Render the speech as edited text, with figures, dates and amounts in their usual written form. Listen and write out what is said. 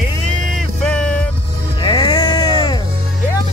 E5.